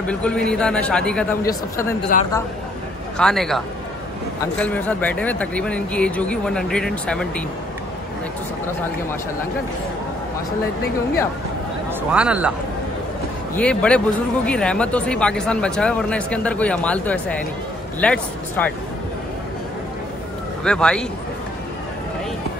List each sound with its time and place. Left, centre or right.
0.0 s a man's voice: centre
2.1 s speech: left
3.2 s speech: centre
12.1 s speech: centre
13.6 s speech: centre
20.6 s speech: centre